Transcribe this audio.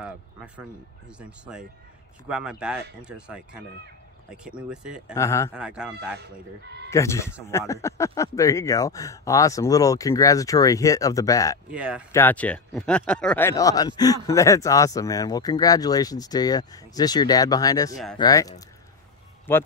My friend, his name's Slay, he grabbed my bat and just like kind of like hit me with it, and I got him back later. Gotcha. Like some water. There you go. Awesome. Little congratulatory hit of the bat. Yeah. Gotcha. Right on. That's awesome, man. Well, congratulations to you. Is this your dad behind us? Yeah. Right? What?